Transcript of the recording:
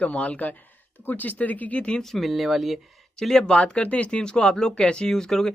कमाल का है। तो कुछ इस तरीके की थीम्स मिलने वाली है। चलिए अब बात करते हैं इस थीम्स को आप लोग कैसे यूज़ करोगे।